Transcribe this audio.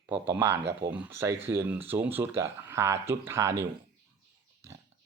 พอประมาณครับผมใส่คืนสูงสุดก็5.5 นิ้ว